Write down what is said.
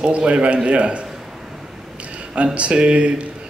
All the way around the Earth. And to